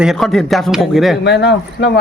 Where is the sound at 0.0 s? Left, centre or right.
Centre.